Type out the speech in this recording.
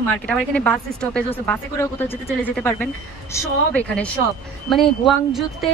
Market. আবার এখানে bus stoppage আছে, বাসে করেও কোথাও যেতে চাইলে যেতে পারবেন। সব এখানে সব, মানে গুয়াংজুতে